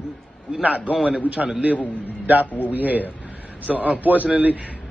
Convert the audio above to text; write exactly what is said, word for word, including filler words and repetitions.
We not going and we trying to live what we die for what we have. So unfortunately,